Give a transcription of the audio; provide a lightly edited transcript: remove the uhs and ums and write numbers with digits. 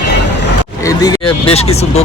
এদিকে বেশ কিছু।